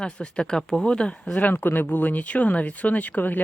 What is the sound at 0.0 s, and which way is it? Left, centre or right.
Speech, centre.